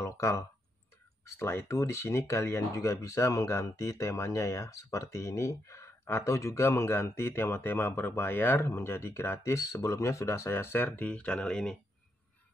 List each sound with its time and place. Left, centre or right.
0.0 s speech: left
1.2 s speech: left
9.6 s speech: left; by 11.7 s centre